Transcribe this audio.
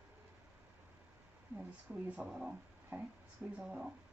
You have to squeeze a little, okay? Squeeze a little.